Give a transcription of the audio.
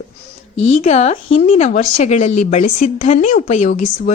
ಈಗ ಹಿಂದಿನ ವರ್ಷಗಳಲ್ಲಿ ಬಳಸಿದ್ದನ್ನೇ ಉಪಯೋಗಿಸುವ.